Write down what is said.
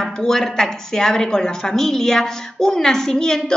Puerta que se abre con la familia, un nacimiento.